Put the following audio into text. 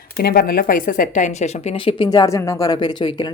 പിന്നെ പറഞ്ഞല്ലോ, പൈസ സെറ്റ് ആയതിനു ശേഷം പിന്നെ ഷിപ്പിംഗ് ചാർജ് ഉണ്ടോ കുറേ പേര് ചോദിക്കലുണ്ട്.